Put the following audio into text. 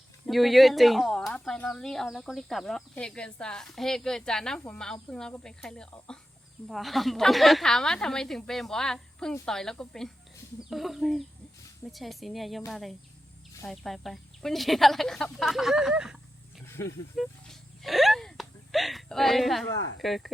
อยู่เยอะจริง ออกแล้วไปเรารีบเอาแล้วก็รีบกลับแล้ว เหตุเกิดจากน้ำฝนมาเอาผึ้งแล้วก็เป็นไข้เลือดออก บ้า ถ้าหมอถามว่าทำไมถึงเป็นบอกว่าผึ้งต่อยแล้วก็เป็น ไม่ใช่สิเนี่ยเยอะมากเลย ไปไปไปคุณเชียร์อะไรครับ ไปค่ะ คือ